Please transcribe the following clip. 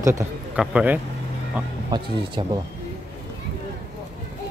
Вот это кафе. А, мать было.